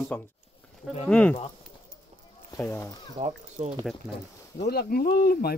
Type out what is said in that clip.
Thei a. Batman. Lo lang lul mai.